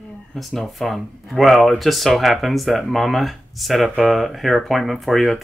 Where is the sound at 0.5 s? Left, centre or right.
Centre.